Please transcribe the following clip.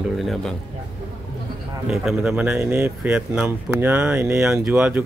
Dulu ini abang. Nih teman-teman, ini Vietnam punya, ini yang jual juga.